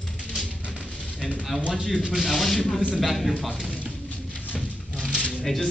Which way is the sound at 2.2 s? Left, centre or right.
Centre.